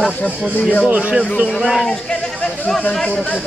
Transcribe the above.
Siamo lì. Io sento un.